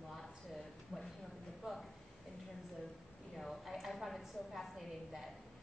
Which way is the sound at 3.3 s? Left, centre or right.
Centre.